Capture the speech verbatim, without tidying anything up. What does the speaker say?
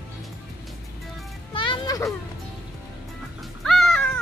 Mama.